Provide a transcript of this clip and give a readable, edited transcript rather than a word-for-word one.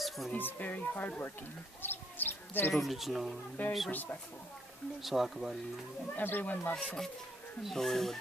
He's very hardworking, ጥሩ ልጅ ነው። very respectful, ሰው አክባሪ ነው። and everyone loves him. ሰው።